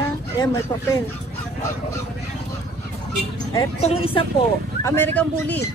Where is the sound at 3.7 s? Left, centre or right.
Left.